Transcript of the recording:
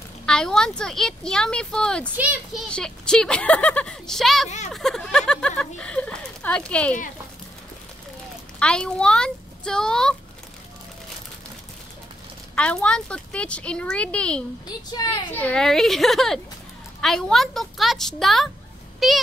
I want to eat yummy foods. Cheap. Cheap. Chef. Okay. I want to teach in reading. Teacher. Very good. I want to catch the thief.